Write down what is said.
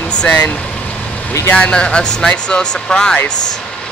And we got a nice little surprise.